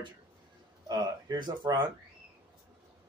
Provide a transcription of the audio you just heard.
Here's the front.